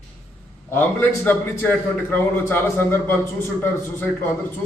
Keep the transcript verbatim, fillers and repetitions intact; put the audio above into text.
Ambulance డబ్బులు ఇచ్చేటువంటి క్రమంలో చాలా సందర్భాలు చూసుంటారు, సొసైటీలో అందరూ.